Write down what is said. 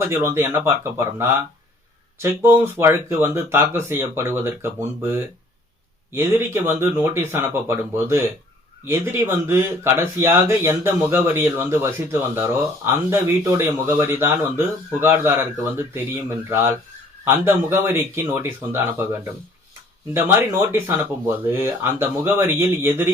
பதிவில் வந்து என்ன பார்க்க போறோம்னா, செக் பவுன்ஸ் வழக்கு வந்து தாக்கல் செய்யப்படுவதற்கு முன்பு எதிரிக்கு வந்து நோட்டீஸ் அனுப்பப்படும் போது எதிரி வந்து கடைசியாக எந்த முகவரியில் வந்து வசித்து வந்தாரோ அந்த வீட்டுடைய முகவரி தான் வந்து புகார்தாரருக்கு வந்து தெரியும் என்றால் அந்த முகவரிக்கு நோட்டீஸ் வந்து அனுப்ப வேண்டும். இந்த மாதிரி நோட்டீஸ் அனுப்பும்போது அந்த முகவரியில் எதிரி